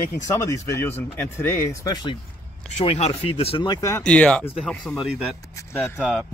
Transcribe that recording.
Making some of these videos, and today especially showing how to feed this in like that, is to help somebody that